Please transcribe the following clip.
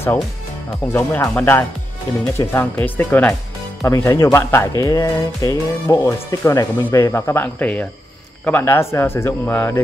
Xấu, không giống với hàng Bandai, thì mình đã chuyển sang cái sticker này. Và mình thấy nhiều bạn tải cái bộ sticker này của mình về và các bạn có thể, các bạn đã sử dụng.